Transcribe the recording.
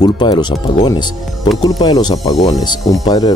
Culpa de los apagones. Por culpa de los apagones, un padre